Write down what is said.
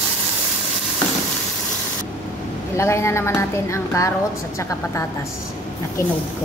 Ilagay na naman natin ang carrots at saka patatas na kinode ko.